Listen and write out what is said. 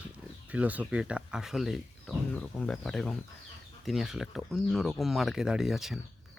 Philosophy, এটা আসলেই একটা অন্যরকম ব্যাপার এবং তিনি আসলে একটা অন্যরকম মার্গে দাঁড়িয়ে আছেন।